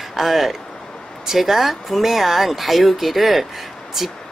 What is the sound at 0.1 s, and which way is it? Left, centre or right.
Speech, centre.